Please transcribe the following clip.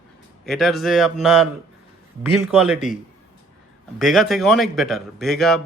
এটার যে আপনার বিল্ড কোয়ালিটি ভেগা থেকে অনেক বেটার। ভেগা।